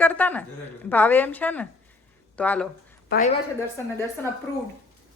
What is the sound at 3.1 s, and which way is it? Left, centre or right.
Speech, left.